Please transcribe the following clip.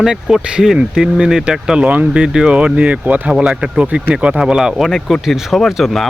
অনেক কঠিন 3 মিনিট একটা লং ভিডিও নিয়ে কথা বলা, একটা টপিক নিয়ে কথা বলা অনেক কঠিন সবার জন্য।